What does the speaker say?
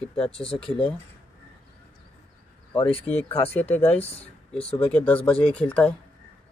कितने अच्छे से खिले हैं। और इसकी एक खासियत है गाइस, ये सुबह के 10 बजे ही खिलता है।